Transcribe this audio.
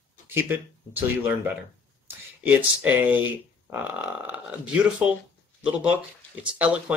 Keep it until you learn better. It's a beautiful little book. It's eloquent.